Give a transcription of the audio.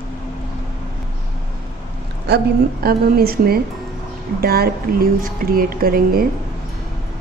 अब हम इसमें dark leaves create करेंगे।